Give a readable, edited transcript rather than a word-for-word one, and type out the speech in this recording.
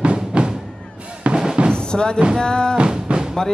Selanjutnya mari.